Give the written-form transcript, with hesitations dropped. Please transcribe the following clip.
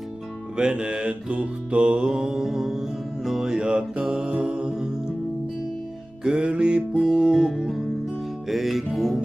Veneen tuhtoon nojataan, kölipuuhun ei.